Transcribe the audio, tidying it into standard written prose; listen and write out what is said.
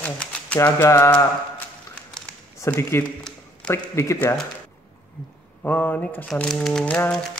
Ya agak sedikit trik dikit ya. Oh, ini kesannya.